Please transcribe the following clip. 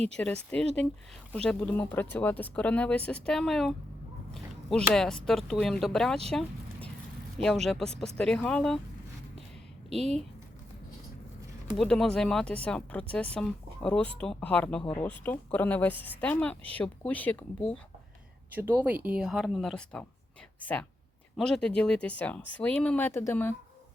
І через тиждень вже будемо працювати з кореневою системою. Уже стартуємо добряче. Я вже поспостерігала. І будемо займатися процесом росту, гарного росту кореневої системи, щоб кущик був чудовий і гарно наростав. Все. Можете ділитися своїми методами.